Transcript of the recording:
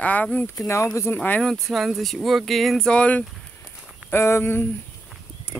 Abend genau bis um 21 Uhr gehen soll.